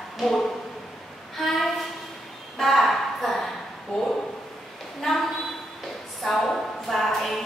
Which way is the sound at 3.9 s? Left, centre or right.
Centre.